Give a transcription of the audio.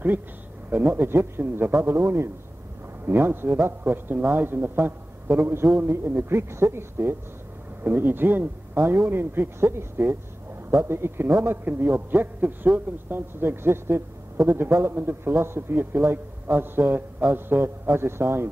Greeks and not Egyptians or Babylonians? And the answer to that question lies in the fact that it was only in the Greek city-states, in the Aegean, Ionian Greek city-states, that the economic and the objective circumstances existed for the development of philosophy, if you like, as a science.